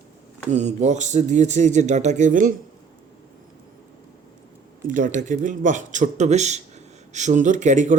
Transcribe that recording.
বক্সে দিয়েছে এই যে ডাটা কেবল, বাহ ছোট্ট, বেশ সুন্দর ক্যারি করা।